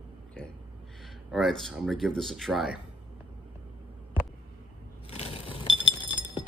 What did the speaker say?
Okay. All right, so I'm gonna give this a try.